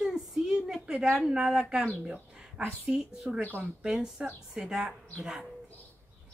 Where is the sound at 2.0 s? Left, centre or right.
Centre.